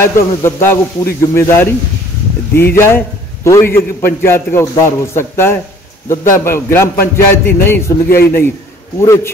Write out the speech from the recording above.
तो हमें दद्दा को पूरी जिम्मेदारी दी जाए तो ही ये पंचायत का उद्धार हो सकता है। दद्दा ग्राम पंचायत ही नहीं, सुन गया ही नहीं, पूरे।